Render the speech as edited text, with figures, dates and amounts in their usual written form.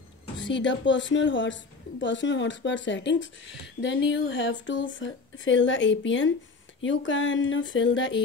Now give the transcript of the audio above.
See the personal hotspot settings. Then you have to fill the APN. You can fill the